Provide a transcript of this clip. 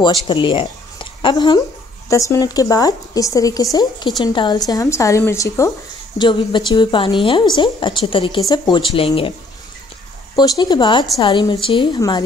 Wash कर लिया है। अब हम 10 मिनट के बाद इस तरीके से किचन टॉवल से हम सारी मिर्ची को जो भी बची हुई पानी है उसे अच्छे तरीके से पोंछ लेंगे। पोंछने के बाद सारी मिर्ची हमारी।